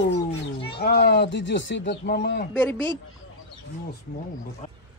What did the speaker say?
Ah, did you see that, Mama? Very big. No, small, but.